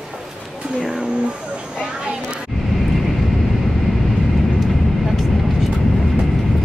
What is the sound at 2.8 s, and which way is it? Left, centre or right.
Vehicle, centre.